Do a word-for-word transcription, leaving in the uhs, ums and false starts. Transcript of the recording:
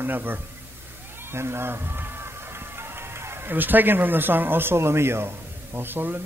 Never. And uh, it was taken from the song O Sole Mio. O Sole.